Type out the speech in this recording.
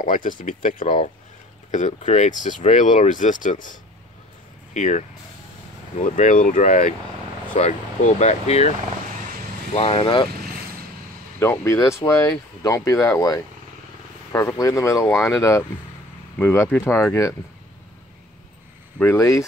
Like this to be thick at all because it creates just very little resistance here, very little drag. So I pull back here, line up. Don't be this way, don't be that way. Perfectly in the middle, line it up, move up your target, release.